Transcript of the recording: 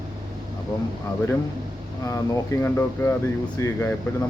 അപ്പം അവരും നോക്കിയും കണ്ടുമൊക്കെ അത് യൂസ് ചെയ്യുക. എപ്പോഴും.